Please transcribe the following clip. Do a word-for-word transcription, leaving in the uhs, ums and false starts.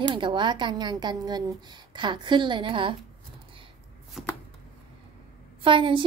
ที่เหมือนกับว่าการงานการเงินขาขึ้นเลยนะคะ Financial.